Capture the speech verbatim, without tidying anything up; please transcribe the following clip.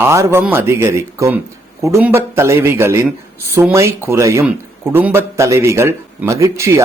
ஆர்வம் அதிகரிக்கும். குடும்பத் தலைவிகளின் சுமை குறையும். குடும்பத் தலைவிகள் மகிழ்ச்சியாக.